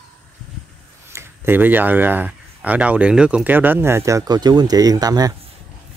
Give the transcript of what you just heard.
Thì bây giờ ở đâu điện nước cũng kéo đến cho cô chú anh chị yên tâm ha.